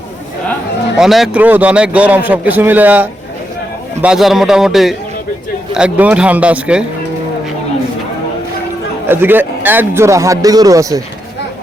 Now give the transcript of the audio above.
অনেক রোদ, অনেক গরম, সবকিছু মিলে বাজার মোটামুটি একদমই ঠান্ডা আজকে। এদিকে এক জোড়া হাড্ডি গরু আছে।